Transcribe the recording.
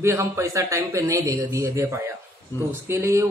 भी हम पैसा टाइम पे नहीं दे पाया, तो उसके लिए।